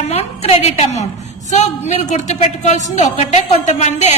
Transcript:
Amount, credit amount. So మీరు గుర్తుపెట్టుకోవాల్సింది ఒకటే, కొంతమంది.